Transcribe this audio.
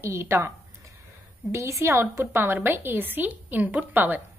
Eta, DC output power by AC input power.